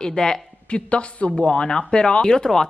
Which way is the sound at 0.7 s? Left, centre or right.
Left.